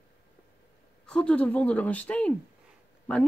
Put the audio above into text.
God doet een wonder door een steen. Maar nu.